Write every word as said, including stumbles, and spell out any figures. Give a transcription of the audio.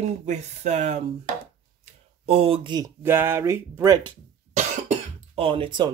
With um, ogi, gari, bread on its own.